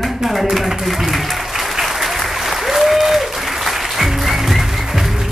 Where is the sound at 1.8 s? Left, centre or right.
Centre.